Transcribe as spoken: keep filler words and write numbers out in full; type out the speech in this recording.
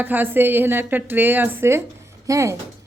রাখা আছে, এখানে একটা ট্রে আছে, হ্যাঁ।